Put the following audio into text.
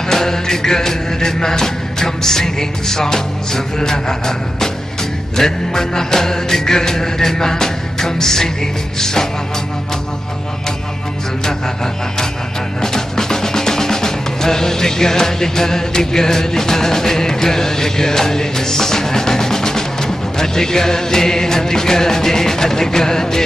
Hurdy-gurdy man comes singing songs of love. Then when the hurdy-gurdy man comes singing songs of love. Hurdy-gurdy, hurdy-gurdy, hurdy-gurdy, gurdy, sang. Hurdy-gurdy, hurdy-gurdy, hurdy-gurdy.